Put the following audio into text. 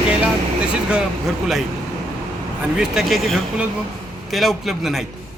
त्याला तसेच घरकुल आहेत आणि 20 टक्क्याचे घरकुलच मग त्याला उपलब्ध नाहीत.